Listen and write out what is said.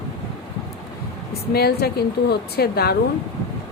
স্মেলটা কিন্তু হচ্ছে দারুণ।